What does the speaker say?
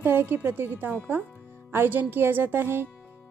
तरह की प्रतियोगिताओं का आयोजन किया जाता है।